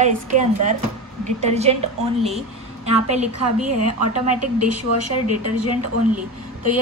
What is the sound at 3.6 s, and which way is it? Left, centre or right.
Speech, right.